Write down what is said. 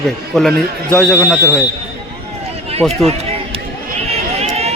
কল্যাণী জয় জগন্নাথের হয়ে প্রস্তুত।